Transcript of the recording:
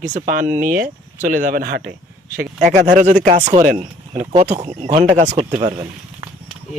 কিছু পান নিয়ে চলে যাবেন হাটে। সে একাধারে যদি কাজ করেন, মানে কত ঘন্টা কাজ করতে পারবেন?